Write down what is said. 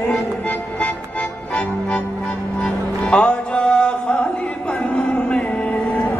आजा खालीपन में।